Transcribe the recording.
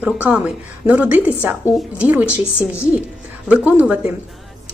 Роками народитися у віруючій сім'ї, виконувати.